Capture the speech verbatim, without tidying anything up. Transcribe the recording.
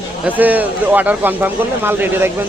হচ্ছে order confirm করলে মাল রেডি রাখবেন।